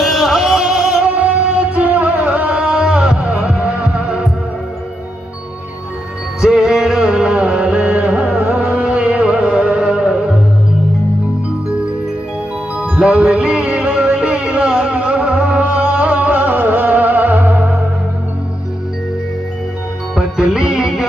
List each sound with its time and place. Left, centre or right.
0.0 s music: centre
1.0 s music: right
6.4 s music: centre
12.7 s music: right
20.2 s music: centre